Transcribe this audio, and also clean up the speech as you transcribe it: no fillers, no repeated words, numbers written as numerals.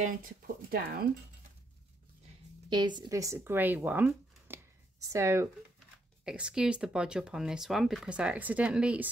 Going to put down is this grey one. So excuse the bodge up on this one because I accidentally